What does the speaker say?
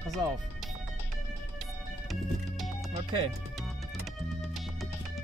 Pass auf. Okay.